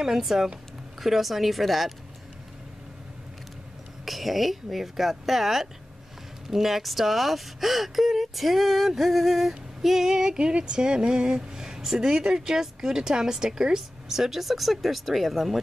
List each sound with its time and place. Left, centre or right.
0.0 s speech: centre
4.0 s speech: centre
10.3 s a woman's voice: right; by 15.6 s centre